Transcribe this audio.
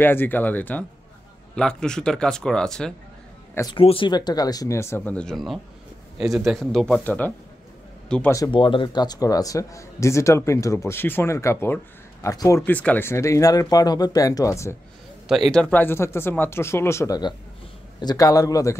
পেঁয়াজি কালার, এটা লাকনো সুতার কাজ করা আছে। এক্সক্লুসিভ একটা কালেকশন নিয়ে আসছে আপনাদের জন্য। এই যে দেখেন দোপাট্টাটা, দুপাশে বর্ডারের কাজ করা আছে, ডিজিটাল প্রিন্টের উপর, শিফনের কাপড়, আর 4 পিস কালেকশন। এটা ইনারের পার্ট হবে, প্যান্টও আছে। তো এটার প্রাইসও থাকতেছে মাত্র 1600 টাকা। এই যে কালারগুলো দেখেন।